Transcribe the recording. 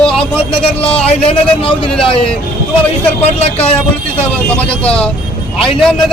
अहमदनगरला अहिल्यानगर नाव दिलेलं आहे. तुम्हाला विसर पडला का या बलुती समाजाचा? अहिल्यानगर.